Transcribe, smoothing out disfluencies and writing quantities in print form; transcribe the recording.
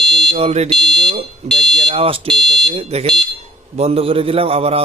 কিন্তু অলরেডি কিন্তু back gear আওয়াজটি হইতাছে, দেখেন বন্ধ করে দিলাম, আবার।